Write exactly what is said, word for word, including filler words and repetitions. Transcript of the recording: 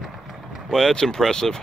Well, that's impressive.